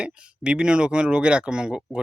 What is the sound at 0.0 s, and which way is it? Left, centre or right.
Speech, right.